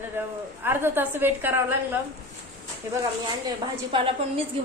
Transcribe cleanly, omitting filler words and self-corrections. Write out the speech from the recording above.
अर्धा तास वेट करावं लागलं. हे बघा, मी आणले भाजीपाला पण मीच घेऊन.